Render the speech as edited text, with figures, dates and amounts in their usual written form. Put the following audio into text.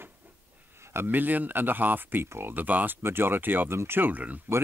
1.5 million people, the vast majority of them children, were